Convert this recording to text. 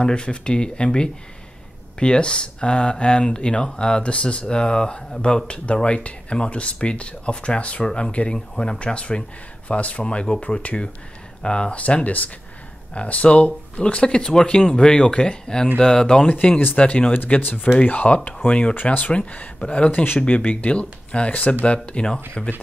150 Mbps, and you know, this is about the right amount of speed of transfer I'm getting when I'm transferring files from my GoPro to SanDisk. So it looks like it's working very okay, and the only thing is that, you know, it gets very hot when you're transferring, but I don't think it should be a big deal, except that, you know,